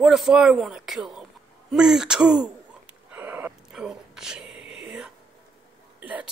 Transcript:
What if I want to kill him? Me too! Okay. Let's